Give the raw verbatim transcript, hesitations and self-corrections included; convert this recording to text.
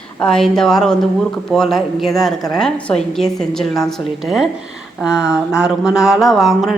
இந்த வாரம் வந்து ஊருக்கு போகல, இங்கே தான் இருக்கிறேன். ஸோ இங்கேயே செஞ்சிடலான்னு சொல்லிட்டு நான் ரொம்ப நாளாக வாங்கணும்னு.